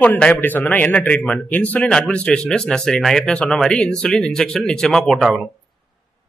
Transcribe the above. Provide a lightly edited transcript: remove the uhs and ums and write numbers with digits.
1 diabetes வந்து என்ன treatment? Insulin administration is necessary. நான் ஏற்கனவே சொன்ன மாதிரி இன்சுலின் இன்ஜெக்ஷன் நிச்சயமா போட்டாகணும்.